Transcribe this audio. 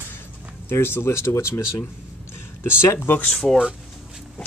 There's the list of what's missing. The set books for